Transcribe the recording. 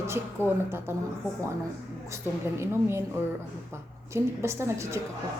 Check ko, nagtatanong ako kung anong gusto nilang inumin or ano pa. Basta nag-check ako.